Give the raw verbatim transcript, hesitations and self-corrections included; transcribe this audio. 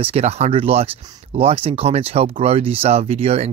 Let's get a hundred likes. Likes and comments help grow this uh, video and